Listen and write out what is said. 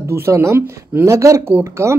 दूसरा नाम नगरकोट का।